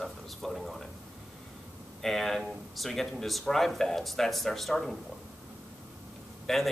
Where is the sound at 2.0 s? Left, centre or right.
Centre.